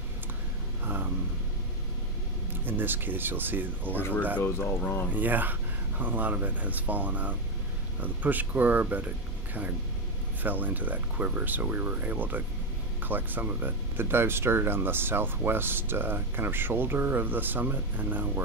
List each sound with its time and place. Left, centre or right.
0.8 s a sound: right
2.6 s speech: right
3.9 s speech: left
5.1 s speech: right